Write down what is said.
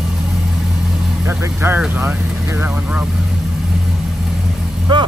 Got big tires on it. You can hear that one rub. Oh!